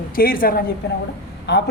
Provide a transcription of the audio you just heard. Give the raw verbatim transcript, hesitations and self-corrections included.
చేయరు సార్ అని చెప్పినా కూడా.